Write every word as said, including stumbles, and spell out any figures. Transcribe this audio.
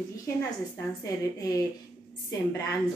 Indígenas están eh, sembrando.